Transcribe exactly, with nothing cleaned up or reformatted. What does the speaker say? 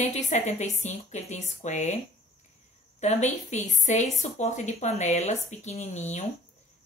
cento e setenta e cinco, que ele tem square. Também fiz seis suportes de panelas pequenininho.